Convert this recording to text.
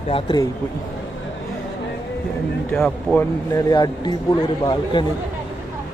രാത്രിയായിപ്പോയി. എന്റെ പൊന്നളി, അടിപൊളി ഒരു ബാൽക്കണി.